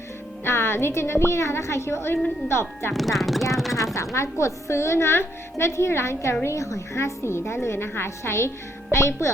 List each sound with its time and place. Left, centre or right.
0.4 s a woman's voice: left
2.9 s speech: centre
3.5 s a sound: centre
3.9 s a woman's voice: left